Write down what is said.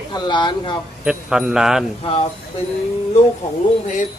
พันล้านครับ เพชรพันล้าน ครับ เป็นลูกของลุงเพชร